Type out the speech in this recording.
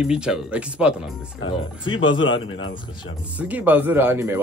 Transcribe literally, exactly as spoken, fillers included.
見ちゃうエキスパートなんですけど、はい、次バズるアニメなんですか、ちなみに。次バズるアニメ。